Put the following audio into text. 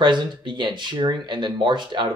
Present began cheering and then marched out of